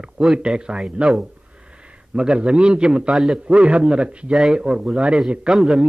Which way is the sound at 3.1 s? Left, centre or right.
Centre.